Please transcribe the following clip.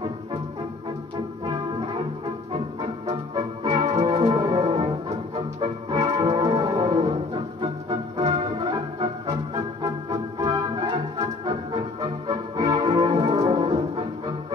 (no speech)